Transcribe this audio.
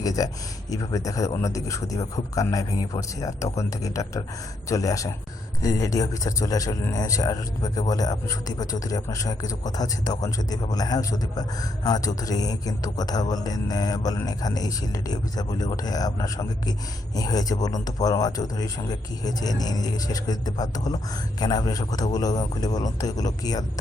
যায়। এইভাবে দেখা যায় অন্যদিকে সুদীপা খুব কান্নায় ভেঙে পড়ছে। আর তখন থেকে ডাক্তার চলে আসে, লেডি অফিসার চলে আসে, এসে আর সুদীপাকে বলে, আপনি সুদীপা চৌধুরী, আপনার সঙ্গে কিছু কথা আছে? তখন সুদীপা বলে, হ্যাঁ সুদীপা চৌধুরী কিন্তু কথা বলেন এখানে। এসে লেডি অফিসার বলে ওঠে, আপনার সঙ্গে কি হয়েছে বলুন তো? পরমা চৌধুরীর সঙ্গে কি হয়েছে এ নিয়ে নিজেকে শেষ করে দিতে বাধ্য হলো কেন? আপনি এসব কথাগুলো খুলে বলুন তো, এগুলো কি?